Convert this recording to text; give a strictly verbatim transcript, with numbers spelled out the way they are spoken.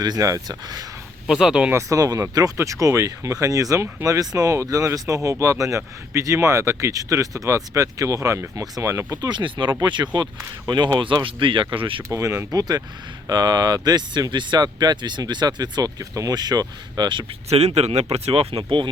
Відрізняються. Позаду у нас встановлено трьохточковий механізм навісного, для навісного обладнання. Підіймає такий чотириста двадцять п'ять кілограмів максимальну потужність. На робочий ход у нього завжди, я кажу, що повинен бути е, десь сімдесят п'ять-вісімдесят відсотків, тому що е, щоб циліндр не працював на повну.